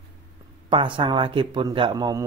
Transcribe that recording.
Pasang lagi pun nggak mau.